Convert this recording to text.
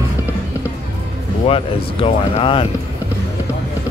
What is going on?